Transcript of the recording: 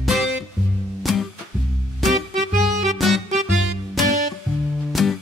(no speech)